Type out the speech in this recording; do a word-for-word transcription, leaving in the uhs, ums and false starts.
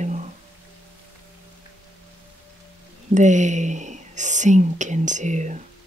They sink into.